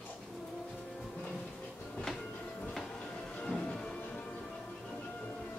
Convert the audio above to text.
(no speech)